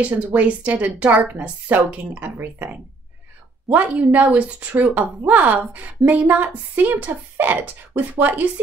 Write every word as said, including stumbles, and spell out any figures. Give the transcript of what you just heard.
Wasted and darkness soaking everything. What you know is true of love may not seem to fit with what you see.